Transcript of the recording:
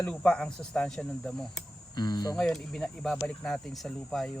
Lupa ang sustansya ng damo. So ngayon, ibabalik natin sa lupa yung